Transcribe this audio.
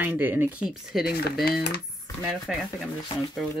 it, and it keeps hitting the bins. Matter of fact, I think I'm just going to throw